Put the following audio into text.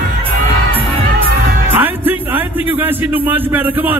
I think you guys can do much better. Come on.